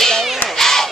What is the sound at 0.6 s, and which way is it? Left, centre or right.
Crowd, centre.